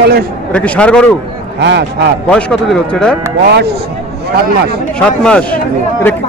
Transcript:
এটা কি ষাঁড় গরু? হ্যাঁ, ষাঁড়। বয়স কতদিন হচ্ছে এটা? বয়স 7 মাস। 7 মাস। এটা।